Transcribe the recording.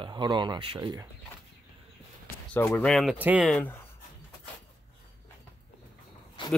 Hold on, I'll show you. So we ran the 10. The